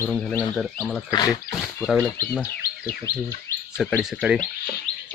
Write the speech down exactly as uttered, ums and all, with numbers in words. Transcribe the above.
भरून झाल्यानंतर आम्हाला खड्डे पुरावे लागतात ना, त्यासाठी सकाळी सकाळी.